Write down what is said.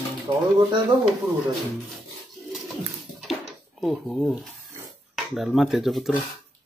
ତଳୁ ଗୋଟାଏ ଦବୁ, ଉପରୁ ଗୋଟାଏ ଦବୁ। ଓହୋ, ଡାଲମା, ତେଜପତ୍ର।